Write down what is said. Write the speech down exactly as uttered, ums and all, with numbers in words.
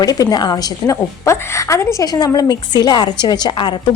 പിന്നെ ആവശ്യത്തിന് ഉപ്പ്. അതിനുശേഷം നമ്മൾ മിക്സിയിൽ അരച്ച് വെച്ച അരപ്പ്.